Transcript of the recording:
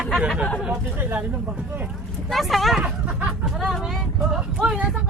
Nasaan? Marami. Uy, nasaan?